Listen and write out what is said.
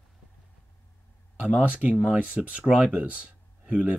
I'm asking my subscribers who live